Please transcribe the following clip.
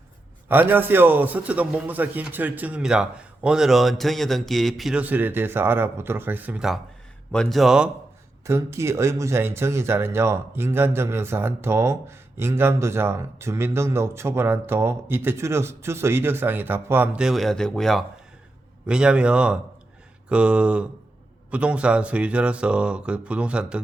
안녕하세요. 서초동 법무사 김철중입니다. 오늘은 증여등기 필요수에 대해서 알아보도록 하겠습니다. 먼저 등기 의무자인 증여자는요, 인감증명서 한 통, 인감도장, 주민등록 초본 한 통, 이때 주소 이력사항이 다 포함되어야 되고요. 왜냐하면 그 부동산 소유자로서 그 부동산